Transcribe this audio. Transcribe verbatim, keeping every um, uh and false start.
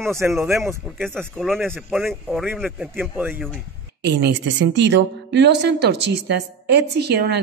Nos enlodemos porque estas colonias se ponen horribles en tiempo de lluvia. En este sentido, los antorchistas exigieron al